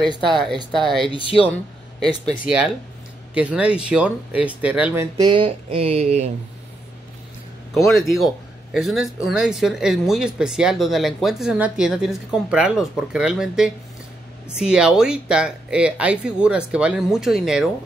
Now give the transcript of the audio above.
Esta edición especial, que es una edición, realmente, ¿cómo les digo? Es una edición, es muy especial, donde la encuentres en una tienda tienes que comprarlos, porque realmente si ahorita hay figuras que valen mucho dinero.